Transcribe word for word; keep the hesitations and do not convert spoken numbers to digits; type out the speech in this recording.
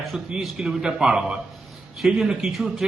একশো তিরিশ kilometre per hour. সেই জন্য কিছু ট্রেন।